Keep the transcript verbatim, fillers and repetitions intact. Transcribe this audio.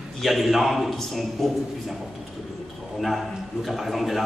Il y a des langues qui sont beaucoup plus importantes que d'autres. On a le cas par exemple de la